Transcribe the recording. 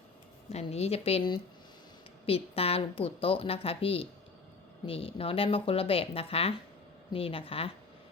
อันนี้จะเป็น ปิดตาหลวงปู่โต๊ะนะคะพี่ นี่น้องได้มาคนละแบบนะคะ นี่นะคะ